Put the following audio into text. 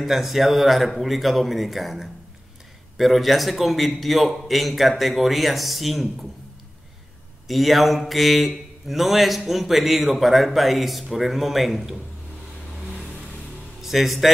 Distanciado de la República Dominicana, pero ya se convirtió en categoría 5. Y aunque no es un peligro para el país por el momento, se está